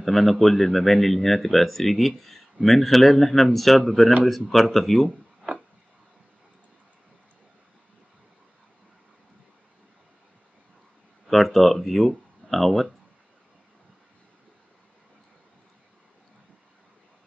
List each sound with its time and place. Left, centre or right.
0.0 s speech: centre
5.5 s a sound: right
11.2 s speech: centre